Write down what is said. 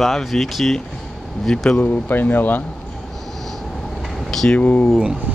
Lá vi pelo painel lá que o